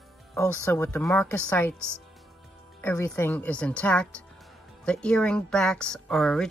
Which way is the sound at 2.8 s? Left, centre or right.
Centre.